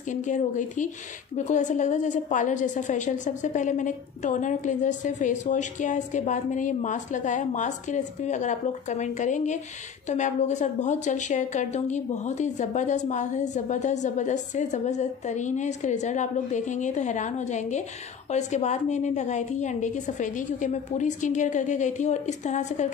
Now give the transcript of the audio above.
Skin care हो गई थी, बिल्कुल ऐसा लगता है जैसे पार्लर जैसा फेशियल। सबसे पहले मैंने टोनर और क्लींजर से फेस वॉश किया, इसके बाद मैंने ये मास्क लगाया। मास्क की रेसिपी अगर आप लोग कमेंट करेंगे तो मैं आप लोगों के साथ बहुत जल्द शेयर कर दूंगी। बहुत ही ज़बरदस्त मास्क है, ज़बरदस्त ज़बरदस्त से ज़बरदस्त तरीन है। इसके रिज़ल्ट आप लोग देखेंगे तो हैरान हो जाएंगे। और इसके बाद मैंने लगाई थी ये अंडे की सफ़ेदी, क्योंकि मैं पूरी स्किन केयर करके गई थी और इस तरह से करके।